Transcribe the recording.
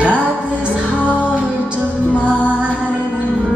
That this heart of mine.